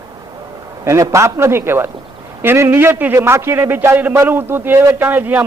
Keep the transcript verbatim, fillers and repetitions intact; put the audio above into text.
એને પાપ નથી કહેવાતું. એની નિયતિ છે. માખીને બિચારીને મરવું તું, તે વેચાણે જ્યાં.